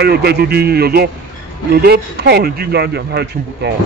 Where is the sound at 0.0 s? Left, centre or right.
Right.